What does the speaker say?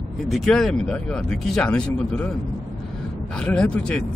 느껴야 됩니다. 이거 느끼지 않으신 분들은 말을 해도 이제.